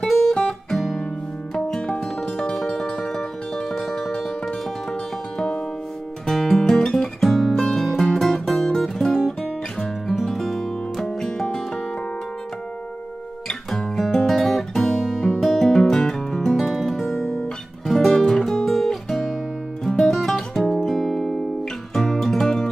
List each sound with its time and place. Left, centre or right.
0.5 s music: centre
6.2 s music: centre
13.7 s guitar: centre
15.0 s music: centre
15.4 s music: centre
17.2 s guitar: left
17.8 s music: centre
18.1 s music: centre
18.4 s guitar: centre
19.8 s music: centre